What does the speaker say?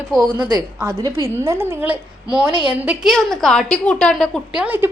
പോകുന്നത്. അതിനിപ്പോൾ ഇന്ന് തന്നെ നിങ്ങൾ മോനെ എന്തൊക്കെയാ ഒന്ന് കാട്ടിക്കൂട്ടാണ്ട് കുട്ടികളായിട്ട്.